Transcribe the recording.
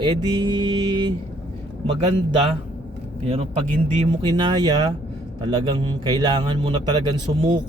Eh di maganda. Pero pag hindi mo kinaya, talagang kailangan mo na talagang sumuko.